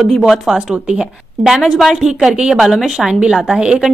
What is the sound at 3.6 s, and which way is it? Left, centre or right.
Speech, centre.